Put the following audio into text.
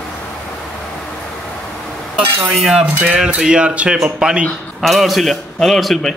તો અહીંયા ભેળ તૈયાર છે પપ્પાની. હાલો હર્ષિલ, હાલો હર્ષિલભાઈ.